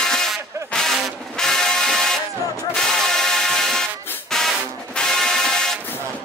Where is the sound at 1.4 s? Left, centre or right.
Centre.